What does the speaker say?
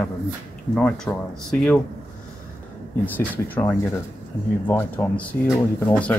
Nitrile seal. He insists we try and get a new Viton seal. You can also